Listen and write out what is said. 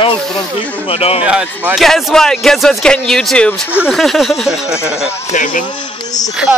House, but I'm keeping my dog. Yeah, it's my Guess what? Guess what's getting YouTubed? Kevin.